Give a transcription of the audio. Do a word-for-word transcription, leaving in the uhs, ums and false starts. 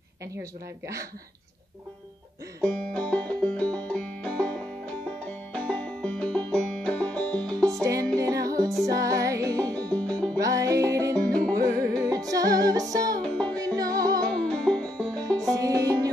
And here's what I've got. Standing outside, writing the words of a song we know, seeing